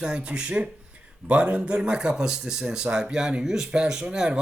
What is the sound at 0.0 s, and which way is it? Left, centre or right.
A man's voice, centre.